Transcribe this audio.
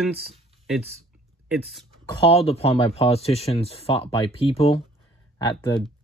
It's called upon by politicians, fought by people at the